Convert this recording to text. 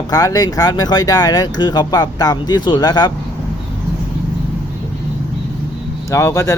คลัตช์เล่นคลัตช์ไม่ค่อยได้แล้วคือเขาปรับต่ำที่สุดแล้วครับ เราก็จะ